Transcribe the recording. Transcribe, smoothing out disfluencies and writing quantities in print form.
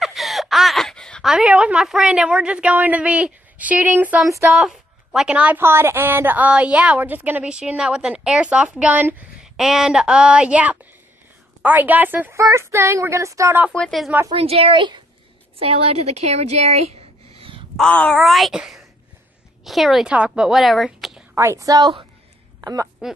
I'm here with my friend, and we're just going to be shooting some stuff like an iPod, and yeah, we're just going to be shooting that with an airsoft gun, and yeah. Alright guys, so the first thing we're going to start off with is my friend Jerry. Say hello to the camera, Jerry. Alright. You can't really talk, but whatever. Alright, so,